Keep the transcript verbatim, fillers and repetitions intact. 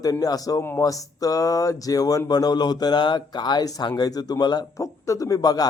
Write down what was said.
त्यांनी असं मस्त जेवण बनवलं होतं ना, काय सांगायचं तुम्हाला, फक्त तुम्ही बघा.